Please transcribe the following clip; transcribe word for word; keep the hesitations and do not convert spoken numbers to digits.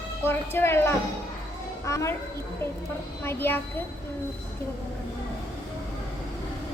കുറച്ച് വെള്ളം. നമ്മൾ ഈ പേപ്പർ മര്യാദക്ക് നിർത്തി വെക്കണം.